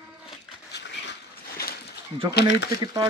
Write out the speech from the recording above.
যখন এই থেকে পাওয়া।